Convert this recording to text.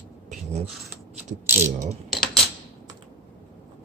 빙을 뜯고요.